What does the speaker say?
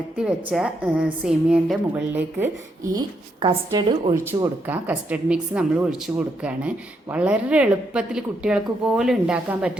വെച്ച സേമിയന്റെ മുകളിലേക്ക് ഈ കസ്റ്റർഡ് ഒഴിച്ചു കൊടുക്കുക. കസ്റ്റർഡ് മിക്സ് നമ്മൾ ഒഴിച്ചു കൊടുക്കുകയാണ്. വളരെ എളുപ്പത്തിൽ കുട്ടികൾക്ക് പോലും ഉണ്ടാക്കാൻ പറ്റും.